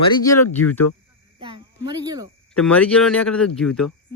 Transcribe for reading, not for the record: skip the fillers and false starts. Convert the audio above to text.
મરી ગયેલો કે જીવતો? મરી ગયેલો. તે મરી ગયેલો નીકળે તો જીવતો?